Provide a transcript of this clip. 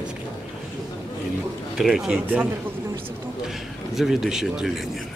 І на третій день Олександр Володимирович, це хто? Завідуючий відділення.